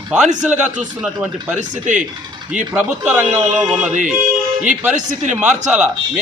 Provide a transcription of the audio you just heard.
బానిసలుగా చూస్తున్నటువంటి పరిస్థితి ఈ ప్రభుత్వ రంగంలో ఉన్నది. ఈ పరిస్థితిని మార్చాలా.